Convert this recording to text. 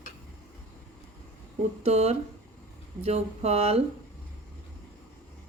উত্তর যোগফল।